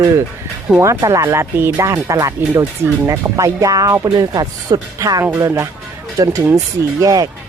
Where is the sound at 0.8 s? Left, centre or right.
Right.